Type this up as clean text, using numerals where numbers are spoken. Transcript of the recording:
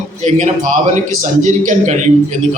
എങ്ങനെ ഭാവനയ്ക്ക് സഞ്ചരിക്കാൻ കഴിയും എന്ന്.